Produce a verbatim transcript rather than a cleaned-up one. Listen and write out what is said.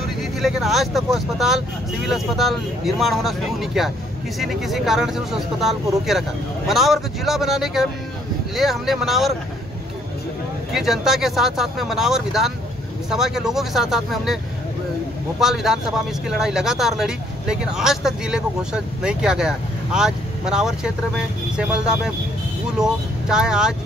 दी थी, लेकिन आज तक वो अस्पताल, सिविल अस्पताल निर्माण होना शुरू नहीं किया है। किसी न किसी कारण से उस अस्पताल को रोके रखा। मनावर को जिला बनाने के लिए हमने मनावर की जनता के साथ साथ में मनावर विधानसभा के लोगों के साथ साथ में हमने भोपाल विधानसभा में इसकी लड़ाई लगातार लड़ी, लेकिन आज तक जिले को घोषित नहीं किया गया। आज मनावर क्षेत्र में सेमलदा में पुल हो, चाहे आज।